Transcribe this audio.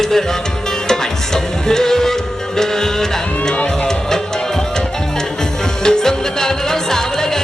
ไปรำให้สมคือเดินนางนอ ส่งกันต่อกับน้องสาวไปแล้วกัน.